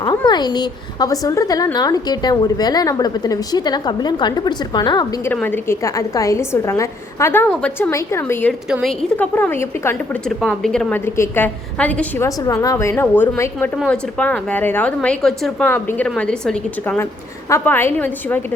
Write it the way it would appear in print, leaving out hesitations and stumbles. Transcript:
ஆமாம் ஐலி, அவள் சொல்கிறதெல்லாம் நானும் கேட்டேன். ஒரு வேளை நம்மளை பற்றின விஷயத்தெல்லாம் கபிலன் கண்டுபிடிச்சிருப்பானா அப்படிங்கிற மாதிரி கேட்க, அதுக்கு ஐலி சொல்கிறாங்க, அதான் அவன் வச்ச மைக்கை நம்ம எடுத்துட்டோமே, இதுக்கப்புறம் அவன் எப்படி கண்டுபிடிச்சிருப்பான் அப்படிங்கிற மாதிரி கேட்க, அதுக்கு சிவா சொல்லுவாங்க, அவன் என்ன ஒரு மைக் மட்டுமா வச்சிருப்பான், வேற ஏதாவது மைக் வச்சிருப்பான் அப்படிங்கிற மாதிரி சொல்லிக்கிட்டு இருக்காங்க. அப்போ ஐலி வந்து சிவா கிட்ட